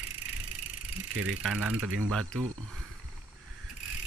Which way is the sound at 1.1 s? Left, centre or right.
Right.